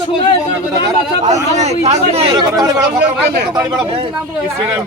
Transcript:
এরকম তাড়ি বেড়াবো।